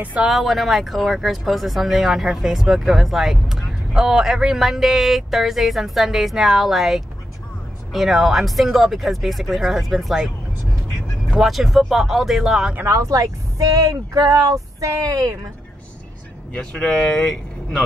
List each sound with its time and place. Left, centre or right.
0.2 s speech: centre
11.3 s speech: centre
12.9 s speech: right
13.7 s speech: right
16.7 s speech: centre